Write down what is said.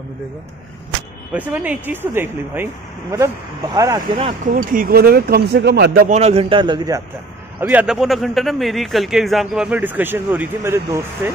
मिलेगा। वैसे मैंने एक चीज़ तो देख ली भाई, मतलब बाहर आके ना आंखों को ठीक होने में कम से कम आधा पौना घंटा लग जाता है। अभी आधा पौना घंटा ना मेरी कल के एग्जाम के बाद में डिस्कशन हो रही थी मेरे दोस्त से।